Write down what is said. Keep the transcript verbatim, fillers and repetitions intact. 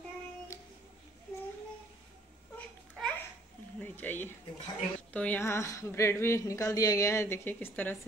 नहीं चाहिए। तो यहाँ ब्रेड भी निकाल दिया गया है, देखिए किस तरह से।